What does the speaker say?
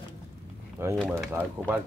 Đó, nhưng mà sợ cô bác.